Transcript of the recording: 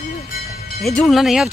ये झूलना नहीं अब।